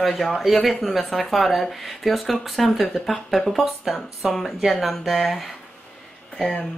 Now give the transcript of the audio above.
Jag vet inte om jag stannar kvar där. För jag ska också hämta ut ett papper på posten som gällande.